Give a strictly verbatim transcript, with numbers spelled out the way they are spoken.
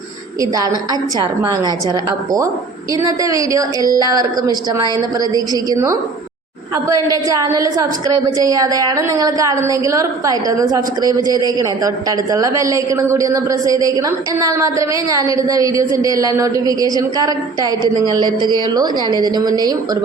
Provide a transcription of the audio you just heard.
ഇതാണ് അച്ചാർ, മാങ്ങാച്ചാർ. അപ്പോൾ ഇന്നത്തെ വീഡിയോ എല്ലാവർക്കും ഇഷ്ടമായെന്ന് പ്രതീക്ഷിക്കുന്നു. അപ്പോൾ എന്റെ ചാനൽ സബ്സ്ക്രൈബ് ചെയ്യാതെയാണ് നിങ്ങൾ കാണുന്നതെങ്കിൽ ഉറപ്പായിട്ടൊന്ന് സബ്സ്ക്രൈബ് ചെയ്തേക്കണേ. തൊട്ടടുത്തുള്ള ബെല്ലൈക്കണും കൂടി ഒന്ന് പ്രസ് ചെയ്തേക്കണം. എന്നാൽ മാത്രമേ ഞാനിടുന്ന വീഡിയോസിന്റെ എല്ലാ നോട്ടിഫിക്കേഷൻ കറക്റ്റായിട്ട് നിങ്ങളിലെത്തുകയുള്ളൂ. ഞാനിതിനു മുന്നേയും ഒരു.